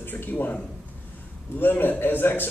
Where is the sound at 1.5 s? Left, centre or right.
Left.